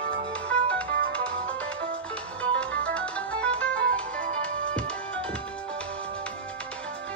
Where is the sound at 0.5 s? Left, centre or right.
Centre.